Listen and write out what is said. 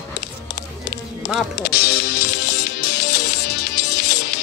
My point.